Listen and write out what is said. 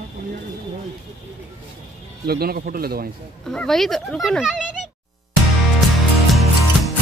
लोग दोनों का फोटो ले दो वहीं से। वही तो, रुको ना।